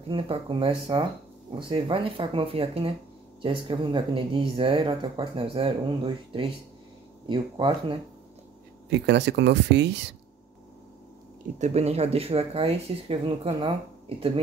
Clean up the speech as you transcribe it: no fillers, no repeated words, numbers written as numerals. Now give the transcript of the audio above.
Aqui, né, para começar, você vai, né, fazer como eu fiz aqui, né? Já escreve um aqui, né, de 0 até o 4, né? 0, 1, 2, 3 e o 4, né? Ficando assim como eu fiz. E também, né, já deixa o like aí, se inscreva no canal. E também